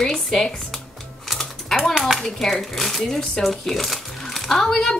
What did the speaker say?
Series 6. I want all of the characters. These are so cute. Oh, we got